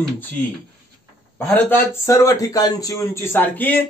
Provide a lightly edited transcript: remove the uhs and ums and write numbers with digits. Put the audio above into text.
उंची. भारतात सर्व ठिकाणची उंची सारखी.